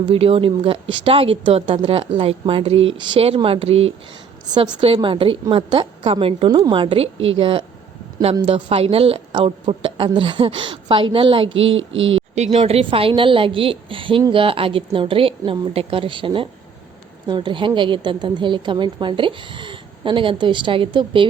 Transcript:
Video ನಿಮ್ಗೆ ಇಷ್ಟ ಆಗಿತ್ತು ಅಂತಂದ್ರೆ ಲೈಕ್ ಮಾಡಿರಿ, ಶೇರ್ ಮಾಡಿರಿ, ಸಬ್ಸ್ಕ್ರೈಬ್ ಮಾಡಿರಿ ಮತ್ತು ಕಮೆಂಟೂ ಮಾಡಿರಿ. ಈಗ ನಮ್ಮದು ಫೈನಲ್ ಔಟ್ಪುಟ್ ಅಂದ್ರೆ ಫೈನಲ್ ಆಗಿ ಈಗ ನೋಡ್ರಿ, ಫೈನಲ್ ಆಗಿ ಹಿಂಗೆ ಆಗಿತ್ತು ನೋಡ್ರಿ ನಮ್ಮ ಡೆಕೋರೇಷನ್. ನೋಡ್ರಿ ಹೆಂಗಾಗಿತ್ತು ಅಂತಂದು ಹೇಳಿ ಕಮೆಂಟ್ ಮಾಡಿರಿ. ನನಗಂತೂ ಇಷ್ಟ ಆಗಿತ್ತು. ಬೇಬಿ.